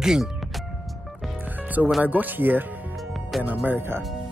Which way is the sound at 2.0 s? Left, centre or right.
Right.